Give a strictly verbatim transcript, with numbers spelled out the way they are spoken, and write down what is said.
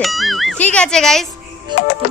ঠিক আছে গাইস।